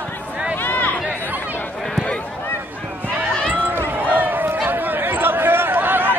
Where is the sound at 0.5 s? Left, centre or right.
Left.